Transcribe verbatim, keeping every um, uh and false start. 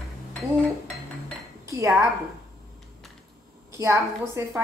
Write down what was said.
O quiabo, quiabo você faz.